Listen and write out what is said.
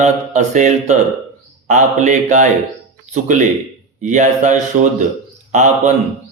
असेल तर आपले काय चुकले याचा शोध आपण.